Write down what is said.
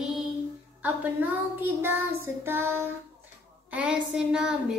अपनों की दास्तां ऐसे ना।